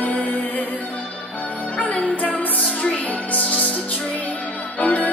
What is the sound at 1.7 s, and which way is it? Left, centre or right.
Music, left.